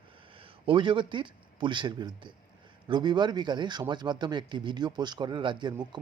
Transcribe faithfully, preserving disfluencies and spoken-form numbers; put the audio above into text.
অভিযোগের তীর পুলিশের বিরুদ্ধে। রবিবার বিকালে সমাজ মাধ্যমে একটি ভিডিও পোস্ট করেন রাজ্যের মুখ্য।